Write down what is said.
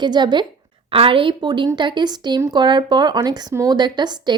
যাবে। আর এই পুডিংটাকে স্টিম করার পর অনেক স্মুথ একটা।